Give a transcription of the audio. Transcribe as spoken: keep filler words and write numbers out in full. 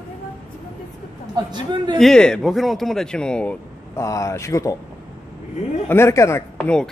自分で作ったんですか？あ、自分で。いえ、僕の友達のあ仕事。アメリカの。